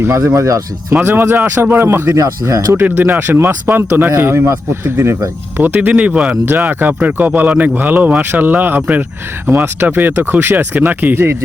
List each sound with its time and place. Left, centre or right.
0.3 s speech: right
1.0 s speech: right
2.1 s speech: right
2.9 s speech: right; by 6.4 s centre
6.4 s speech: right